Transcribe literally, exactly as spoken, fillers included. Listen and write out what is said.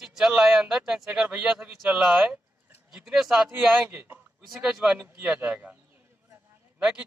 चल रहा है अंदर, चंद्रशेखर भैया से भी चल रहा है, जितने साथी आएंगे उसी का ज्वाइनिंग किया जाएगा, न कि।